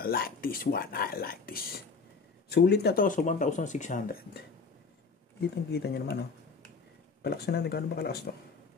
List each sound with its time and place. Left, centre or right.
0.0 s speech: left
5.7 s speech: left
7.2 s speech: left